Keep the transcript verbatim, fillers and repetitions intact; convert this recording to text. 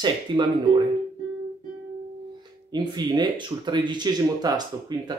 Settima minore. Infine, sul tredicesimo tasto quinta